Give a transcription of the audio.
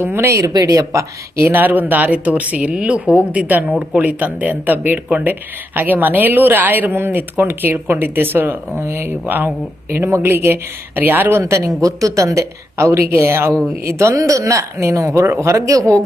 ಸುಮ್ಮನೆ ಇರಬೇಡಿಯಪ್ಪ, ಏನಾದ್ರು ಒಂದು ದಾರಿ ತೋರಿಸಿ ಎಲ್ಲೂ ಹೋಗ್ದಿದ್ದ ನೋಡ್ಕೊಳ್ಳಿ ತಂದೆ ಅಂತ ಬೇಡ್ಕೊಂಡೆ. ಹಾಗೆ ಮನೆಯಲ್ಲೂ ರಾಯರ ಮುಂದೆ ನಿಂತ್ಕೊಂಡು ಕೇಳ್ಕೊಂಡಿದ್ದೆ. ಸೊ ಆ ಹೆಣ್ಮಗಳಿಗೆ ಯಾರು ಅಂತ ನಿಂಗೆ ಗೊತ್ತು ತಂದೆ, ಅವರಿಗೆ ಅವು ಇದೊಂದನ್ನ ನೀನು ಹೊರಗೆ ಹೋಗಿ.